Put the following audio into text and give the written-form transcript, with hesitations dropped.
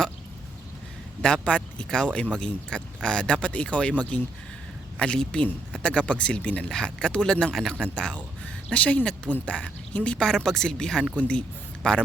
Dapat ikaw ay maging alipin at tagapagsilbi ng lahat, katulad ng Anak ng Tao na siya'y nagpunta hindi para pagsilbihan kundi para